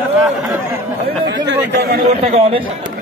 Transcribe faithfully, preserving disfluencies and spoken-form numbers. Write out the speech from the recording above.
Reklamani o'rtaga olish.